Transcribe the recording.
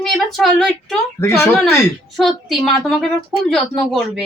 তুমি এবার চলো একটু, চলো না। সত্যি? সত্যি, মা তোমাকে এবার খুব যত্ন করবে।